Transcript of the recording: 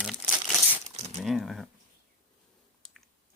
แบบนี้นะครับ